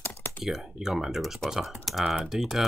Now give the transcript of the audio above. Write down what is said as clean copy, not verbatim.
이거 만들고 싶어서 데이터.